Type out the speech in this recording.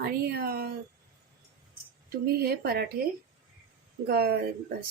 आणि तुम्ही हे पराठे.